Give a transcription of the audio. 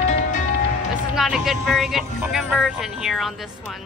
This is not a very good conversion here on this one.